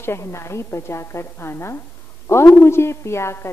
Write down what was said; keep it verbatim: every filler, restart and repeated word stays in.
शहनाई बजाकर आना और मुझे पिया कर।